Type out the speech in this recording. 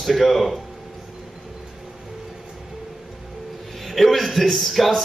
To go. It was disgusting.